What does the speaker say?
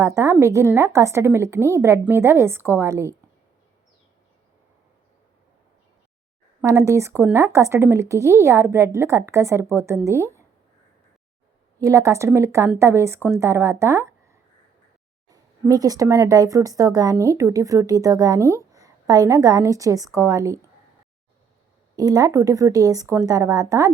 తర్వాత మిగిలిన custard మిల్క్ని bread మీద వేసుకోవాలి. మనం తీసుకున్న కస్టర్డ్ మిల్క్కి ఈ 6 బ్రెడ్లు కరెక్ట్గా సరిపోతుంది. ఇలా కస్టర్డ్ మిల్క్ అంతా వేసుకున్న తర్వాత మీకు ఇష్టమైన డ్రై ఫ్రూట్స్తో కానీ టూటీ ఫ్రూటీతో కానీ పైన గార్నిష్ చేసుకోవాలి. ఇలా టూటీ ఫ్రూటీ వేసుకున్న తర్వాత.